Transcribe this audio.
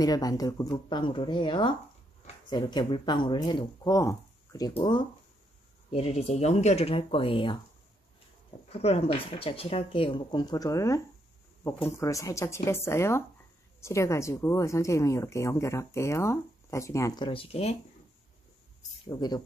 를 만들고 물방울을 해요. 그래서 이렇게 물방울을 해 놓고, 그리고 얘를 이제 연결을 할 거예요. 풀을 한번 살짝 칠할게요. 목공풀을 살짝 칠했어요. 칠해가지고 선생님은 이렇게 연결할게요. 나중에 안 떨어지게. 여기도.